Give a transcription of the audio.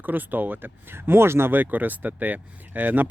Використовувати. Можна використати,